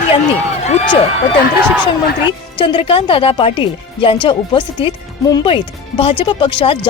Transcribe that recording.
यांनी उच्च व तंत्रशिक्षण मंत्री चंद्रकांत दादा पाटील यांच्या उपस्थितीत मुंबईत भाजप पक्षात.